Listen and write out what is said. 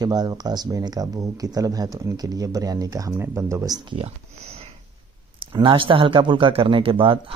के बाद वकास भाई ने कहा भूख की तलब है, तो इनके लिए बिरयानी का हमने बंदोबस्त किया। नाश्ता हल्का फुल्का करने के बाद।